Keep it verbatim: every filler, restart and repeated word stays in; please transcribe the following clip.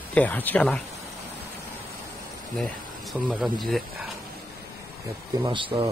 てんはちかな。ね、そんな感じでやってました。